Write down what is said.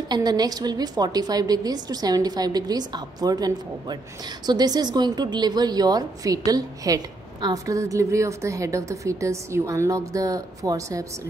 And the next will be 45 degrees to 75 degrees upward and forward. So this is going to deliver your fetal head. After the delivery of the head of the fetus, you unlock the forceps.